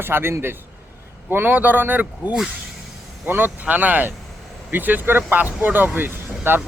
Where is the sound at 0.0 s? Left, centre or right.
Right.